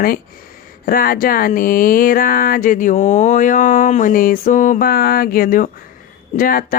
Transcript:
રાજાને રાજ દ્યો, અમને સૌભાગ્ય દ્યો. જાતા.